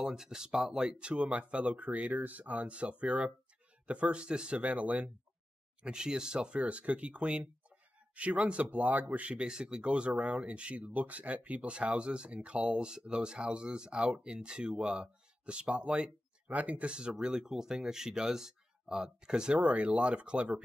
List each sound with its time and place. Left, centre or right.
0.0 s speech: centre; by 5.1 s right
5.8 s speech: centre